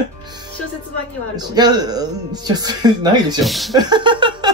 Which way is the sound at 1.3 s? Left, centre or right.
Centre.